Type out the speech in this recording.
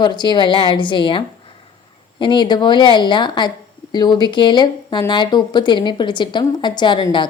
കുറച്ച് ഈ വെള്ളം ആഡ് ചെയ്യാം. ഇനി ഇതുപോലെയല്ല, ലൂബിക്കയിൽ നന്നായിട്ട് ഉപ്പ് തിരുമ്മി പിടിച്ചിട്ടും അച്ചാറുണ്ടാക്കാം.